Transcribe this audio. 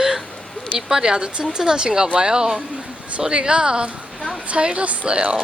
이빨이 아주 튼튼하신가 봐요. 소리가 찰졌어요.